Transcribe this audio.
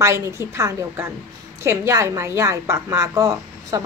ไปในทิศทางเดียวกัน เข็มใหญ่ไหมใหญ่ปักมาก็สบาย